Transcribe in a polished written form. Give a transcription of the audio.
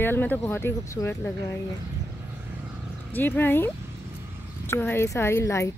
Real में तो बहुत ही खूबसूरत लग रहा है ये। जी इब्राहिम, जो है ये सारी लाइट।